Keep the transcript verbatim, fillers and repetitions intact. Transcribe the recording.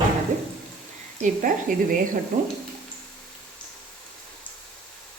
இப்போ இது வேகட்டும்.